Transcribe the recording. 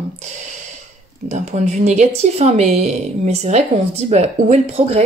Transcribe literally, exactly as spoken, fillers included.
d'un point de vue négatif, hein, mais, mais c'est vrai qu'on se dit, bah, où est le progrès?